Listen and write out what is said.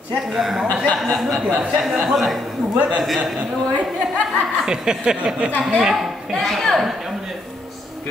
Xét nghiệm máu, xét nghiệm nước tiểu, xét nghiệm phân, đủ hết. Rồi. Đây anh ơi.